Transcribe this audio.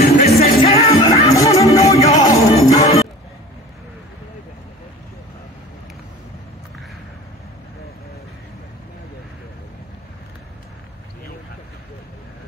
They say, tell but I wanna know y'all.